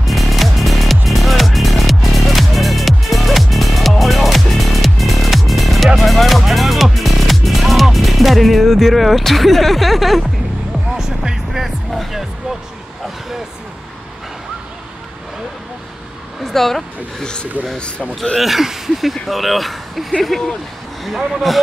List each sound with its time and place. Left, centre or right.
0.0 s music: centre
16.4 s speech: centre
17.2 s a man's voice: centre
18.4 s speech: centre